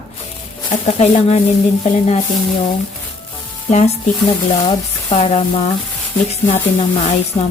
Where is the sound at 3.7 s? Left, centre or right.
Left.